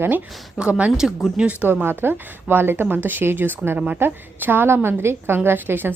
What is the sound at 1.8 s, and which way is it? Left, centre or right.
A woman's voice, right.